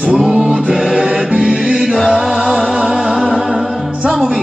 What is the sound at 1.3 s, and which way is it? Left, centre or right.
Music, right.